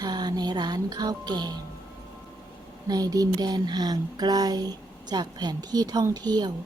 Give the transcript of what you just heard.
ชาในร้านข้าวแกง ในดินแดนห่างไกลจากแผนที่ท่องเที่ยว